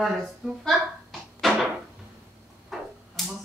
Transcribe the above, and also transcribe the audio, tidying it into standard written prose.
A la estufa. Vamos.